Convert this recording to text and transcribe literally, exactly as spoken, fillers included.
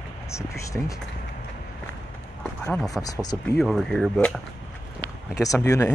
It's interesting. I don't know if I'm supposed to be over here, but I guess I'm doing it.